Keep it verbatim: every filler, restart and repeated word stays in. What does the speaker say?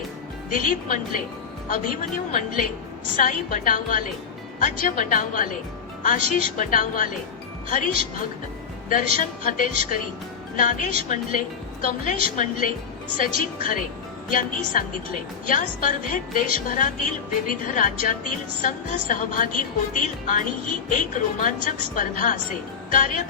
दिलीप मंडले, अभिमन्यू मंडले, साई बटाववाले, अज्य बटाववाले, आशिष बटाववाले, हरीश भक्त, दर्शन फतेलशकरी, नागेश मंडले, कमलेश मंडले, सचिन खरे यांनी सांगितले. या स्पर्धेत देशभरातील विविध राज्यातील संघ सहभागी होतील आणि ही एक रोमांचक स्पर्धा असेल. कार्यक्रम.